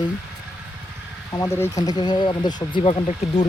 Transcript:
আমাদের এইখান থেকে আমাদের সবজি বাগানটা একটু দূরে।